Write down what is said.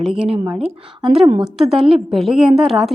ಬೆಳಿಗ್ಗೆನೇ ಮಾಡಿ, ಅಂದರೆ ಮೊತ್ತದಲ್ಲಿ ಬೆಳಿಗ್ಗೆಯಿಂದ ರಾತ್ರಿ.